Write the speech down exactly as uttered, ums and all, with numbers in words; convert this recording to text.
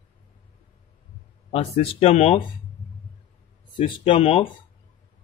A system of system of.